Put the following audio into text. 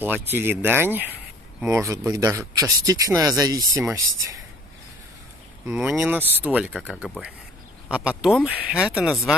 Платили дань, может быть, даже частичная зависимость, но не настолько как бы. А потом это название.